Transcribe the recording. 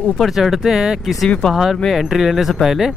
ऊपर चढ़ते हैं किसी भी पहाड़ में एंट्री लेने से पहले।